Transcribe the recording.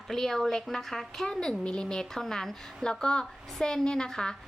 เรียวเล็กนะคะ แค่ 1มิลลิเมตรเท่านั้น แล้วก็เส้นเนี่ยนะคะ